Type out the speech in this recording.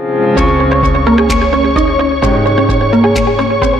(no speech)